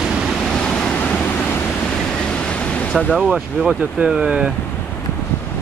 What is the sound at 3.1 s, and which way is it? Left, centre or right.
Speech, centre.